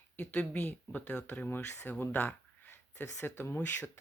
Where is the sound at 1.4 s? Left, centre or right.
Left.